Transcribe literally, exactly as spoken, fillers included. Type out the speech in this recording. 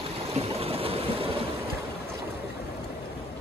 (no speech)